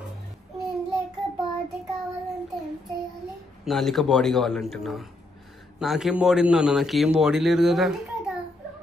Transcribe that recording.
నేను లేక బాడీ కావాలంటే ఏం చేయాలి? నాలిక బాడీ కావాలంటున్నా. నాకేం బాడీ ఉందా అన్న? నాకేం బాడీ లేదు కదా. ఉంది కదా.